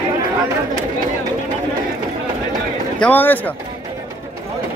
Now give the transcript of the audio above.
क्या मांग रहे हैं इसका?